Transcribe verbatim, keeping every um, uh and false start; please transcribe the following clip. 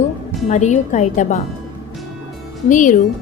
మరియు కైటభ. వీరు.